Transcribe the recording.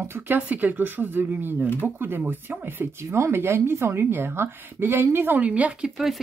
En tout cas, c'est quelque chose de lumineux. Beaucoup d'émotions, effectivement, mais il y a une mise en lumière. Hein. Mais il y a une mise en lumière qui peut effectivement